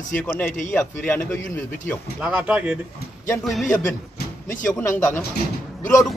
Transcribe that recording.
Thiec kɔn nɛy te yiak pirian kä yun mi bi tiɛw. La ka ta̱k yɛ di. Jɛn duec mi yɛ ben mi ciɛ ku naŋ dhaŋä. Bi rɔɔdu.